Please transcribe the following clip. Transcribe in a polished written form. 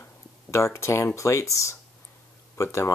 Dark tan plates, put them